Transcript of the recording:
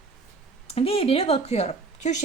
V1'e bakıyorum. Köşe.